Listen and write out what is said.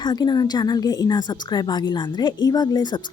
ಹಾಗೆ ನನ್ನ ಚಾನಲ್ಗೆ ಇನ್ನೂ ಸಬ್ಸ್ಕ್ರೈಬ್ ಆಗಿಲ್ಲ ಅಂದರೆ ಇವಾಗಲೇ.